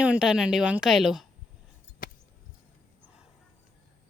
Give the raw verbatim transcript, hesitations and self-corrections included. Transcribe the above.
ఉంటానండి వంకాయలు.